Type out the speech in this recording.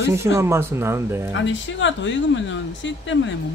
싱싱한 맛은 나는데. 아니, 씨가 더 익으면은 씨 때문에 못.